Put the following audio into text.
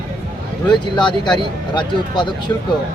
धुळे जिल्हाधिकारी, राज्य उत्पादक शुल्क.